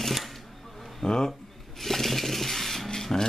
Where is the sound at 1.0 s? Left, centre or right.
Left.